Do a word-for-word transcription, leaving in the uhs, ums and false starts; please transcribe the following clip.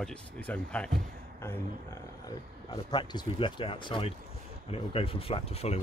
Its, its own pack, and uh, at a practice we've left it outside, and it will go from flat to full.